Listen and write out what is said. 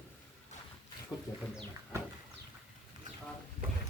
Ikut ya, teman.